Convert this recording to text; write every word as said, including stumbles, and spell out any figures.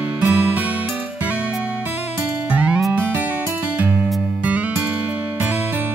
(no speech)